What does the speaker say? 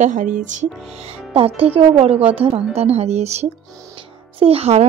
হারিয়েছি, তার থেকেও বড় কথা সন্তান হারিয়েছি। সেই হারানো।